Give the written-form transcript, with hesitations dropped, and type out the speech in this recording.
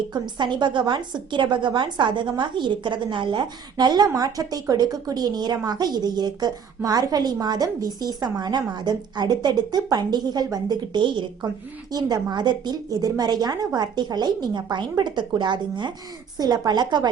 இருக்கும். சனி பகவான் சுக்கிர பகவான் சாதகமாக இருக்கிறதுனால நல்ல மாற்றத்தை கொடுக்கக்கூடிய நேரமாக இது இருக்கு. மார்கழி மாதம் விசேஷமான மாதம். அடுத்தடுத்து பண்டிகைகள் வந்துகிட்டே இருக்கும். இந்த மாதத்தில் எதிர்மறையான வார்த்தைகளை நீங்க பயன்படுத்தக்கூடாதுங்க. சில பழக்க